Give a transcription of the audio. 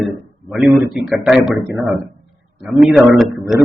வலியுறுத்தி கட்டாயப்படுத்தினால் நம்மீது அவர்களுக்கு வெறுப்பு.